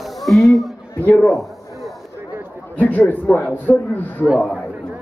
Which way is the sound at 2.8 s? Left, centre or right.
Left.